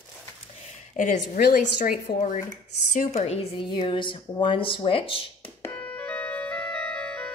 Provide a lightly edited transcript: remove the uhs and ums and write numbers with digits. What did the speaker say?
It is really straightforward, super easy to use, one switch.